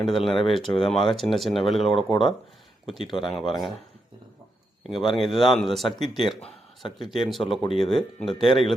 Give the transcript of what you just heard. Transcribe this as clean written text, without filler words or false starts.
வேண்டுதல் நிறைவேற்றும் விதமாக சின்ன சின்ன வேல்களோட கூட குத்திட்டு வராங்க பாருங்கள். இங்கே பாருங்கள், இதுதான் அந்த சக்தி தேர், சக்தி தேர்னு சொல்லக்கூடியது. இந்த தேரை.